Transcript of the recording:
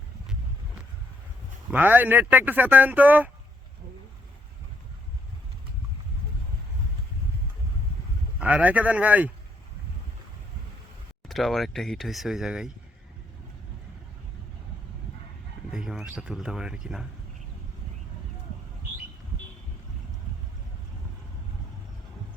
ভাই নেটটা একটু চেতায়েন তো। আর রেখে দেন ভাই। তো আবার একটা হিট হয়েছে ওই জায়গায়, দেখি মাছটা তুলতে পারেন কিনা।